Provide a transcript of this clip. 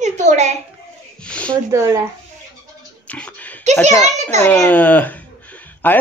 तोड़ा है? खुद तोड़ा। किसी अच्छा और ने तोड़ा है। आया।